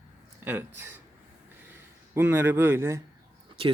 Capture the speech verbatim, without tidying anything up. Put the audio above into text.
Evet. Bunları böyle.